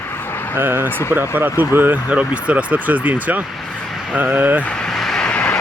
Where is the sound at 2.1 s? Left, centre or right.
Right.